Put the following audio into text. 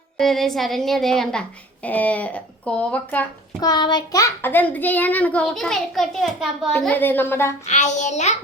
ശരണ്യ അതേ കണ്ട കോവക്ക. കോവക്ക. അതെന്ത് ചെയ്യാനാണ് കോവക്ക? മെഴുക്കോട്ടി വെക്കാൻ പോകുന്നത്. പിന്നെ ദേ നമ്മുടെ അയല.